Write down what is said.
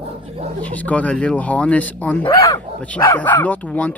She's got her little harness on, but she does not want